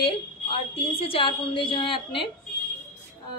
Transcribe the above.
और 3 से 4 बूंदे जो हैं अपने।